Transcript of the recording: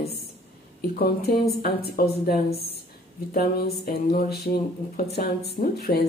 It contains antioxidants, vitamins, and nourishing important nutrients.